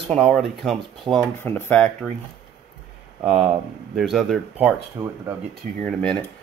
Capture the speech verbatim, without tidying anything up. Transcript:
This one already comes plumbed from the factory. Um, there's other parts to it that I'll get to here in a minute.